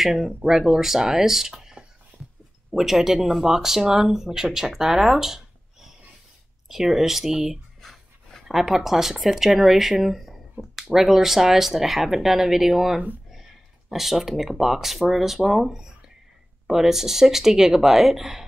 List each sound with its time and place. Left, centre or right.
0.0 s speech: centre
7.8 s rub: centre
8.5 s speech: centre